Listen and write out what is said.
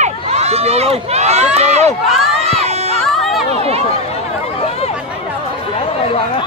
Chút vô luôn, chút vô luôn.